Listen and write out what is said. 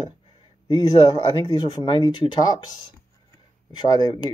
These, I think these were from 92 Topps. Try to get